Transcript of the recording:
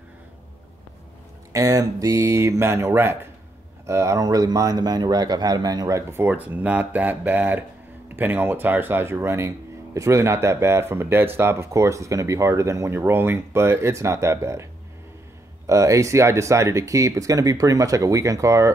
And the manual rack. I don't really mind the manual rack. I've had a manual rack before. It's not that bad, depending on what tire size you're running. It's really not that bad. From a dead stop, of course, it's going to be harder than when you're rolling, but it's not that bad. AC I decided to keep. It's going to be pretty much like a weekend car.